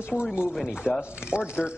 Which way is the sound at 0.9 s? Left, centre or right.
Centre.